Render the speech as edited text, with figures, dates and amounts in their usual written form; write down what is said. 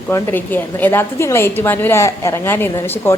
കൊണ്ടിരിക്കുകയായിരുന്നു. യഥാർത്ഥത്തിൽ ഞങ്ങൾ ഏറ്റുമാനൂർ ഇറങ്ങാനിരുന്നത്, പക്ഷേ.